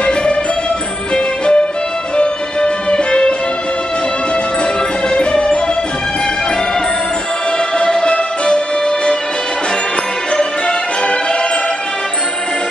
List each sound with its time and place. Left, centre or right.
0.0 s music: left
2.6 s music: left
5.1 s music: left
7.5 s music: left